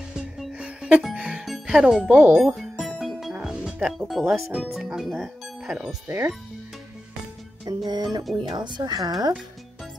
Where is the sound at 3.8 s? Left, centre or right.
Centre.